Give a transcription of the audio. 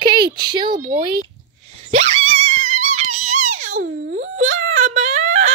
Okay, chill, boy.